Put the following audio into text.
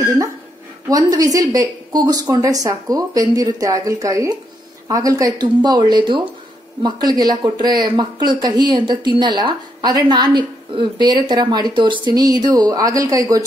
ಇದನ್ನ ಒಂದು ವಿಸಿಲ್ ಕೂಗಿಸ್ಕೊಂಡ್ರೆ ಸಾಕು, ಬೆಂದಿರುತ್ತೆ ಹಾಗಲಕಾಯಿ. ಹಾಗಲಕಾಯಿ ತುಂಬಾ ಒಳ್ಳೇದು, ಮಕ್ಕಳಿಗೆಲ್ಲ ಕೊಟ್ರೆ ಮಕ್ಕಳು ಕಹಿ ಅಂತ ತಿನ್ನಲ್ಲ. ಆದ್ರೆ ನಾನು ಬೇರೆ ತರ ಮಾಡಿ ತೋರಿಸ್ತೀನಿ. ಇದು ಹಾಗಲಕಾಯಿ ಗೊಜ್ಜು.